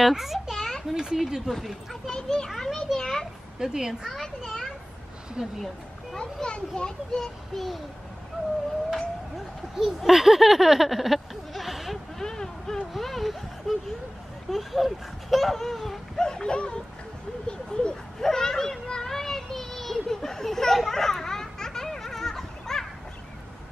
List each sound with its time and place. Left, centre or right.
0.0 s a child's voice: centre
0.6 s children playing: centre
0.9 s a woman's voice: centre
2.2 s a child's voice: centre
3.5 s a woman's voice: centre
4.5 s children playing: centre
5.4 s a woman's voice: centre
6.1 s a child's voice: centre
7.5 s speech: centre
9.8 s speech: centre
12.2 s a sound: centre
14.5 s speech: centre
16.3 s a child's voice: centre
17.5 s children playing: centre